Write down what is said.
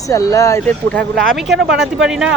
আল্লাহ, এদের পিঠাগুলো আমি কেন বানাতে পারি না?